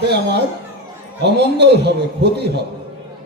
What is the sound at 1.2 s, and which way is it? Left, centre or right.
A man's voice, right.